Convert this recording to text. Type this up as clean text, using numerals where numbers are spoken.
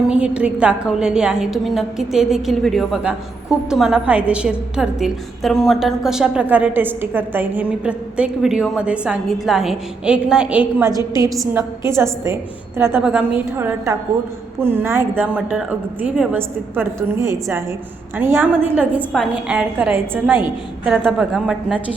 मी ही trick दाखवलेली आहे, तुम्ही नक्की ते देखील व्हिडिओ बघा, खूप तुम्हाला फायदेशीर ठरतील. तर मटण कशा प्रकारे टेस्टी करता येईल हे मी प्रत्येक व्हिडिओमध्ये सांगितलं आहे. एक ना एक माझी टिप्स नक्कीच असते. तर आता बघा, मीठ हळद टाकून पुन्हा एकदा मटण अगदी व्यवस्थित परतून घ्यायचं आहे आणि यामध्ये लगेच पाणी ॲड करायचं नाही. तर आता बघा, मटणाची